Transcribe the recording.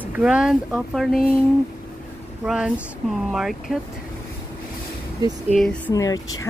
Grand opening Ranch Market. This is near